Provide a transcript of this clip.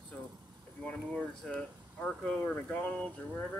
So if you want to move over to Arco or McDonald's or wherever,